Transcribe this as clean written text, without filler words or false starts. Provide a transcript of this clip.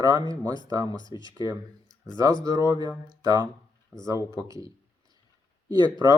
Храмі ми ставимо свічки за здоров'я та за упокій. І, як правило,